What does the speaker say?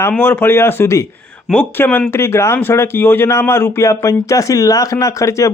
ડામોર ફળિયા સુધી મુખ્યમંત્રી ગ્રામ સડક યોજનામાં રૂપિયા 85 લાખના ખર્ચે.